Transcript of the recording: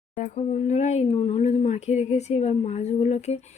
দেখো বন্ধুরা, এই নুন হলুদ মাখিয়ে রেখেছি। এবার মাছগুলোকে